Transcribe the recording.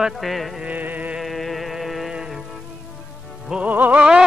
फतेह। हो।